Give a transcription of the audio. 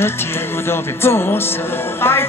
天我都变肤色。